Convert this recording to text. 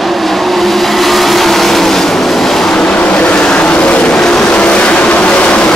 (no speech)